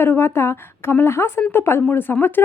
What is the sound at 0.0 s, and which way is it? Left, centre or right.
A woman's voice, left.